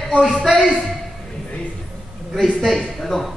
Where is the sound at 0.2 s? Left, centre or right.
Centre.